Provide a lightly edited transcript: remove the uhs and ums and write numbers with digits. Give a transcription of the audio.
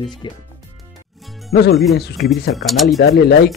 No se olviden suscribirse al canal y darle like.